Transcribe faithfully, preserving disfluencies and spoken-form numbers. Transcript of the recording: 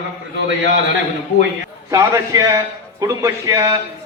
பிரச்சோதயாத். கொஞ்சம் பூ வைங்க. சாதஸ்ய குடும்பஸ்ய.